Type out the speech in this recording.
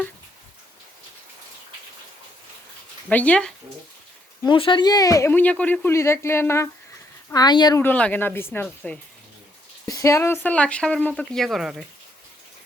ভাইয়া মশারিয়ে এমুইয়া করে খুলি রাখলে না আই আর উড়ো লাগে না বিছনার। শেয়ার হচ্ছে লাখ সাহেবের মতো কিয়া করারে।